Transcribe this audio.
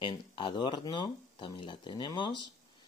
En adorno también la tenemos.